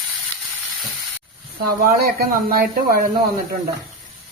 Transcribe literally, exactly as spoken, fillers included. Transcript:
സവാളയൊക്കെ നന്നായിട്ട് വഴന്നു വന്നിട്ടുണ്ട്.